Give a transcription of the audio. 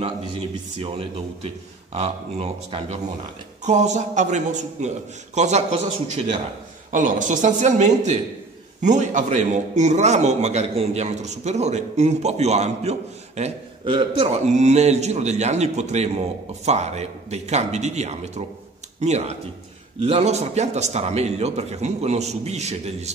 Disinibizione dovute a uno scambio ormonale. Cosa succederà? Allora, sostanzialmente noi avremo un ramo magari con un diametro superiore, un po' più ampio, però nel giro degli anni potremo fare dei cambi di diametro mirati. La nostra pianta starà meglio perché comunque non subisce degli